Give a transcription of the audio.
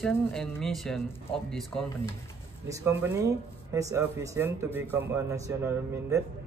Vision and mission of this company. This company has a vision to become a national minded.